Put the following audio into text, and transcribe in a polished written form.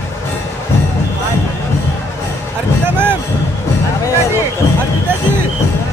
Arpita ma'am, Arpita ji.